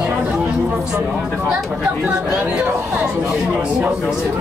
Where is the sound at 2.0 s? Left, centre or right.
Centre.